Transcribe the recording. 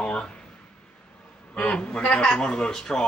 Well, when it got to one of those troughs,